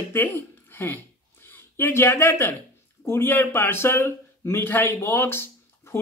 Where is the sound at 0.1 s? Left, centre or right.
Left.